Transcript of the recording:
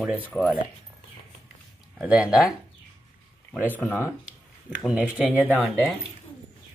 మూడు వేసుకోవాలి, అర్థమైందా? మూడు వేసుకున్నాం. ఇప్పుడు నెక్స్ట్ ఏం చేద్దామంటే.